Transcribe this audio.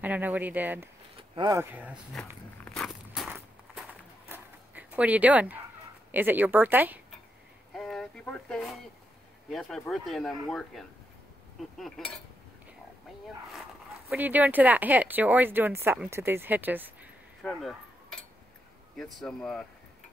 I don't know what he did. Okay, that's enough. What are you doing? Is it your birthday? Happy birthday! Yeah, it's my birthday and I'm working. Oh, man. What are you doing to that hitch? You're always doing something to these hitches. I'm trying to get some